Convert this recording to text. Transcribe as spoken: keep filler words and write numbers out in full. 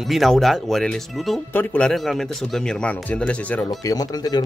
binaural wireless Bluetooth. Estos auriculares realmente son de mi hermano, siéndole sincero, los que yo mostré anteriormente.